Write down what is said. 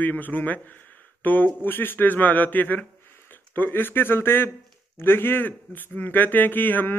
हुई मशरूम है, तो उसी स्टेज में आ जाती है फिर। तो इसके चलते देखिए कहते हैं कि हम।